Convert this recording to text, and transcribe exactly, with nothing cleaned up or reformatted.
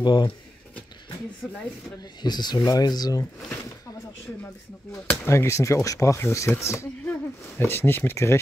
Aber Hier ist es so leise drin. Hier ist es so leise. Aber es ist auch schön, mal ein bisschen Ruhe. Eigentlich sind wir auch sprachlos jetzt. Hätte ich nicht mit gerechnet.